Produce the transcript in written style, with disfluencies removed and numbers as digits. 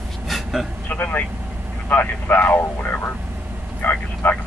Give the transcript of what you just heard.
So then he was not hit foul or whatever. Guy gets it back to